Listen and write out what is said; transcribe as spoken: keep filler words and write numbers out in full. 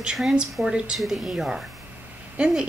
Transported to the E R. In the